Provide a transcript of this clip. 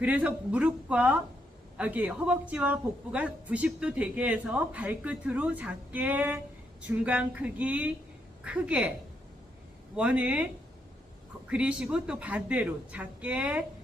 그래서 무릎과 여기 허벅지와 복부가 90도 되게 해서 발끝으로 작게, 중간 크기, 크게 원을 그리시고 또 반대로 작게,